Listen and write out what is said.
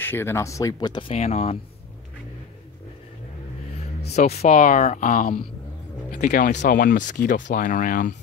Then I'll sleep with the fan on. So far, I think I only saw one mosquito flying around.